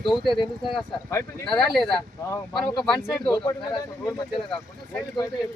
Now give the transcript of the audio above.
దవ్వుతే తెలుసా కదా సార్, ఉన్నదా లేదా? మనం ఒక వన్ సైడ్ దవ్వుతాం సార్, అసలు రోడ్ మధ్యలో కాకుండా సైడ్ దవ్వుతే.